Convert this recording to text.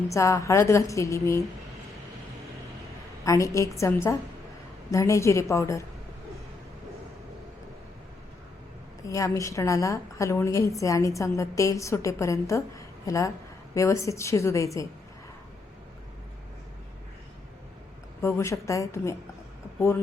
चमचा हळद घातलेली मी आणि 1 चमचा धणे जिरे पावडर. या मिश्रणाला हलवून घ्यायचे आणि चांगलं तेल सुटेपर्यंत ह्याला व्यवस्थित शिजू द्यायचे. बघू शकताय तुम्ही पूर्ण.